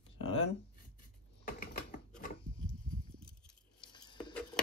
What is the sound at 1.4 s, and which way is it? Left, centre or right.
Typing, left.